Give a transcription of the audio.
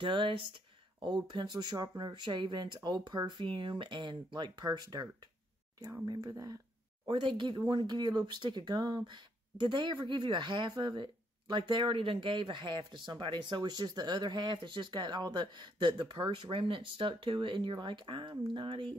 Dust, old pencil sharpener shavings, old perfume, and like purse dirt. Do y'all remember that? Or they want to give you a little stick of gum. Did they ever give you a half of it? Like they already done gave a half to somebody, so it's just the other half. It's just got all the purse remnant stuck to it, and you're like, I'm not eating.